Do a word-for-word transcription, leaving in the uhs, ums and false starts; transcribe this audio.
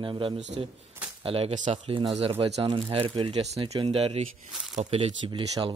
Nömrəmizdir. Əlaqə saxlayın, Azərbaycanın hər bölgəsinə göndəririk. Bax belə cibli şalvar.